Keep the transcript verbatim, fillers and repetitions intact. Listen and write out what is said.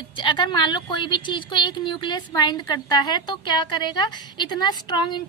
अगर मान लो कोई भी चीज को एक न्यूक्लियस बाइंड करता है तो क्या करेगा, इतना स्ट्रॉन्ग।